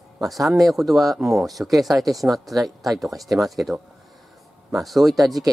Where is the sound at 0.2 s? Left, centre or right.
Centre.